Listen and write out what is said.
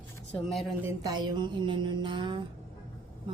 So, meron din tayong inano na.